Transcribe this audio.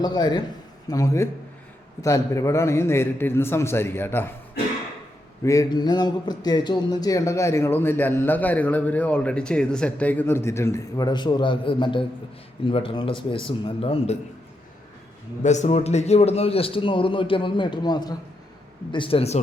കാര്യം നമുക്ക് താല്പര്യപ്പെടുകയാണെങ്കിൽ നേരിട്ടിരുന്ന് സംസാരിക്കാം കേട്ടോ. വീടിന് നമുക്ക് പ്രത്യേകിച്ച് ഒന്നും ചെയ്യേണ്ട കാര്യങ്ങളൊന്നുമില്ല. എല്ലാ കാര്യങ്ങളും ഇവർ ഓൾറെഡി ചെയ്ത് സെറ്റാക്കി നിർത്തിയിട്ടുണ്ട്. ഇവിടെ ഷൂറാ മറ്റേ ഇൻവെർട്ടറിനുള്ള സ്പേസും എല്ലാം ഉണ്ട്. ബസ് റൂട്ടിലേക്ക് ഇവിടുന്ന് ജസ്റ്റ് 100-150 മീറ്റർ മാത്രം ഡിസ്റ്റൻസ്.